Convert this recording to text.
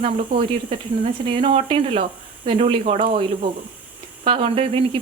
നമ്മൾ കോരി എടുത്തിട്ടുണ്ടെന്ന് വെച്ചിട്ടുണ്ടെങ്കിൽ ഇതിന് ഓട്ടയുണ്ടല്ലോ, ഇതിന്റെ ഉള്ളിൽ കൂടെ ഓയിൽ പോകും. അപ്പോൾ അതുകൊണ്ട് ഇതെനിക്ക്.